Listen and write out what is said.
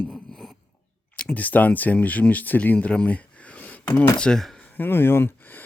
Дистанція між циліндрами. Ну, це, ну і он.